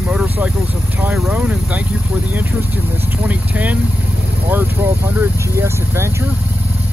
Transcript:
Motorcycles of Tyrone, and thank you for the interest in this 2010 R1200 GS Adventure.